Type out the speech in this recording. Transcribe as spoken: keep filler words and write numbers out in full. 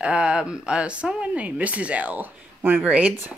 Um, uh, someone named Missus L. One of your aides?